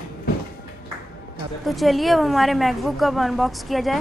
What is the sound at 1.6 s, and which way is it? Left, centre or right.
A woman's voice, centre.